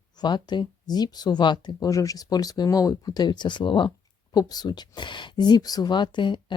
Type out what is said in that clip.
Зіпсувати. Боже, вже з польською мовою путаються слова. Попсуть. Зіпсувати.